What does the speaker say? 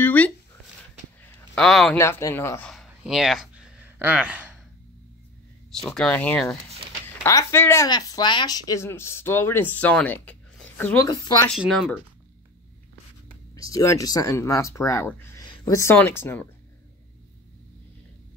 Doing? Oh, nothing. Yeah. Just looking right here. I figured out that Flash isn't slower than Sonic. Because look at Flash's number. It's 200 something miles per hour. Look at Sonic's number.